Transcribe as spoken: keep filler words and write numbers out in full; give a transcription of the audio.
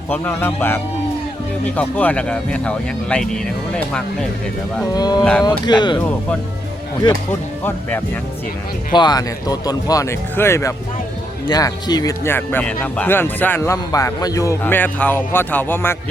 ผมน้องลำบากคือมีครอบครัวแล้วก็แม่เฒ่ายังไล่หนีนะก็เลยมักเลยแบบว่า โอ้ หลายคน คือ กันลูกคนหูจะคุ้นคนแบบหยังสินะ พ่อเนี่ยตัวตนพ่อเนี่ยเคยแบบยากชีวิตยากแบบ แม่ลำบาก เงื่อนซ่านลำบากมาอยู่ ครับ แม่เฒ่าพ่อเฒ่าพ่อมัก